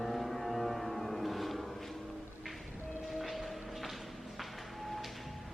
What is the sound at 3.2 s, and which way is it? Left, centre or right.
Music, centre.